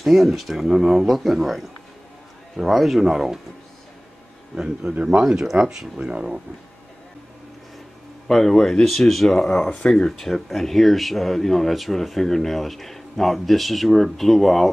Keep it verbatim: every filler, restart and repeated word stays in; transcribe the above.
This thing, they're not looking right. Their eyes are not open. And their minds are absolutely not open. By the way, this is a, a fingertip, and here's, uh, you know, that's where the fingernail is. Now, this is where it blew out.